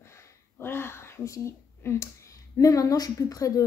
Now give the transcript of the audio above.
Voilà, je me suis dit. Mais maintenant, je suis plus près de.